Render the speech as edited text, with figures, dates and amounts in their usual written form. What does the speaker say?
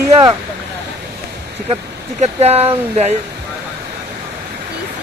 Iya. Sikat, sikat yang.